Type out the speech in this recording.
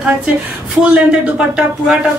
থাকছে ফুল লেন্থের দোপাট্টা, পুরাটা।